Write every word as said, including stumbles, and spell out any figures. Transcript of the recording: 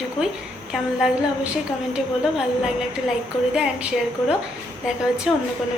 এটুকুই। কেমন লাগলো অবশ্যই কমেন্টে বলো, ভালো লাগলে একটা লাইক করে দিও অ্যান্ড শেয়ার করো। দেখা হচ্ছে অন্য কোনো।